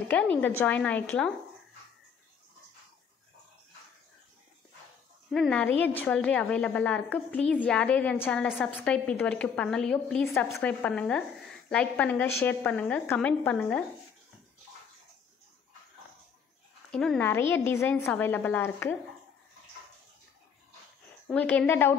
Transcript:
இருக்கேன், நீங்கள் ஜாயின் ஆகிக்கலாம். இன்னும் நிறைய ஜுவல்லரி அவைலபிளாக இருக்குது. ப்ளீஸ் யார் யார் என் சேனலை சப்ஸ்கிரைப் இது வரைக்கும் பண்ணலையோ ப்ளீஸ் சப்ஸ்கிரைப் பண்ணுங்கள், லைக் பண்ணுங்கள், ஷேர் பண்ணுங்கள், கமெண்ட் பண்ணுங்கள். இன்னும் நிறைய டிசைன்ஸ் அவைலபிளாக இருக்குது. உங்களுக்கு எந்த டவுட்